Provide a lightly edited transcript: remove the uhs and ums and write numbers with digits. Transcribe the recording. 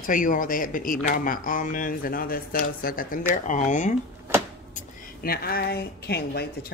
Tell you all they had been eating all my almonds and all that stuff, so I got them their own. Now I can't wait to try.